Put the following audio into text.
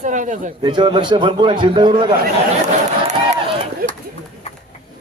त्याच्यावर लक्ष भरपूर आहे, चिंता करू नका.